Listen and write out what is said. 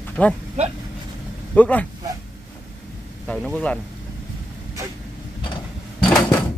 Lên. Lên. Bước lên. Từ nó bước lên.